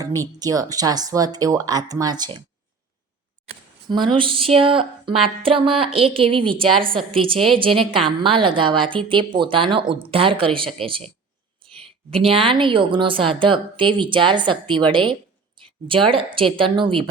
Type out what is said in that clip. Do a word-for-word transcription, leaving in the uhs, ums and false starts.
નિત્ય, શાશ્વત એવો આત્મા છે. મનુષ્ય માત્રમાં એક એવી વિચાર શક્તિ છે જેને કામમાં લગાવવાથી તે પોતાનો ઉદ્ધાર કરી શકે છે. જ્ઞાન યોગનો સાધક તે વિચાર શક્તિ વડે જડ ચેતનનું વિભાજન.